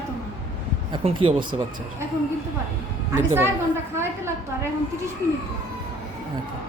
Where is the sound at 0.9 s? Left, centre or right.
Centre.